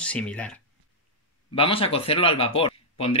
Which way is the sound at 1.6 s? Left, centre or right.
Centre.